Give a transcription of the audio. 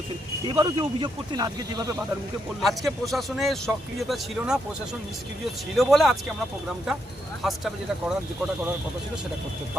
এবারও যে অভিযোগ করছেন আজকে যেভাবে বাধার মুখে পড়লেন। আজকে প্রশাসনের সক্রিয়তা ছিল না, প্রশাসন নিষ্ক্রিয় ছিল বলে আজকে আমরা প্রোগ্রামটা ফার্স্ট হাফে যেটা করার, যে কটা করার কথা ছিল সেটা করতে।